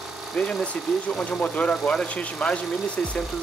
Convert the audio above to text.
Veja nesse vídeo onde o motor agora atinge mais de 1.600